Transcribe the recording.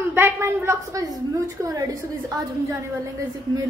Back man vlogs guys, मैं चुका हूँ ready. So guys आज हम जाने वाले हैं गाइस एक मेले।